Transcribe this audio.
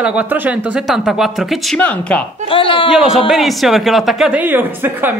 La 474 che ci manca. Io lo so benissimo perché l'ho attaccate io queste qua.